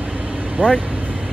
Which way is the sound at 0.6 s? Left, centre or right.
Left.